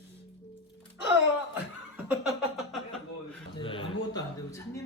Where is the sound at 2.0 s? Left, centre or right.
Centre.